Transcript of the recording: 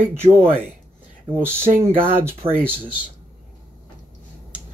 Joy and will sing God's praises.